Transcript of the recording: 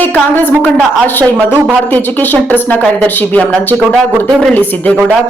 ಕಾಂಗ್ರೆಸ್ ಮುಖಂಡ ಆಶಯ್ ಮಧು, ಭಾರತಿ ಎಜುಕೇಷನ್ ಟ್ರಸ್ಟ್ನ ಕಾರ್ಯದರ್ಶಿ ಬಿಎಂ ನಂಜೇಗೌಡ, ಗುರುದೇವರಳ್ಳಿ ಸಿದ್ದೇಗೌಡ,